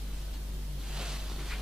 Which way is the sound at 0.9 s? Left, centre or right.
Centre.